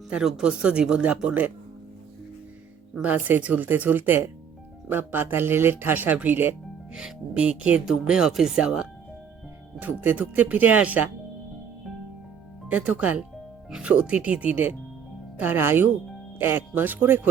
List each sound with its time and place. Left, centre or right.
0.2 s speech: centre
0.4 s speech: right
1.3 s speech: right
2.9 s speech: right
6.9 s speech: centre
7.9 s speech: centre
9.8 s speech: right
10.2 s speech: right
12.7 s speech: right
15.4 s speech: right